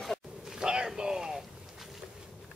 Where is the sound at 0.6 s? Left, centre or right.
Centre.